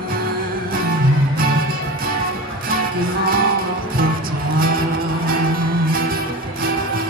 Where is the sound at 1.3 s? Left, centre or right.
Right.